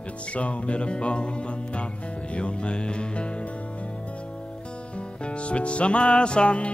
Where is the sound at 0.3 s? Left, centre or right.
Left.